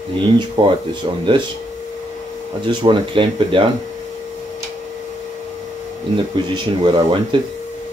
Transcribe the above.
The hinge part is on this. I just want to clamp it down in the position where I want it.